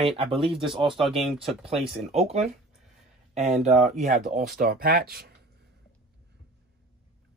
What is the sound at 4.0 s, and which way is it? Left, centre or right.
Speech, right.